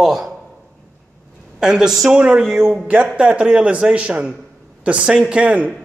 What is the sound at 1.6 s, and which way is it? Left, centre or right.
A man's voice, centre.